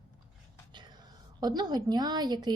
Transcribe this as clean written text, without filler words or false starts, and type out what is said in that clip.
Одного дня якийсь